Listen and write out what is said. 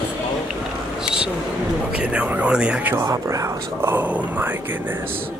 So cool. Okay, now we're going to the actual opera house. Oh my goodness.